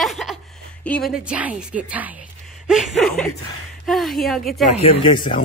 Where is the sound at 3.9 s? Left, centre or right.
Centre.